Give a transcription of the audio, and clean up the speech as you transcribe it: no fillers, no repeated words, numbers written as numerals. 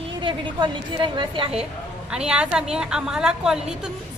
मी revenue कॉलनीची रहिवासी आहे आणि आज आम्हाला कॉलनीतून.